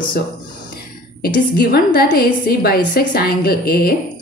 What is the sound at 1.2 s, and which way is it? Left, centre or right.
A woman's voice, left.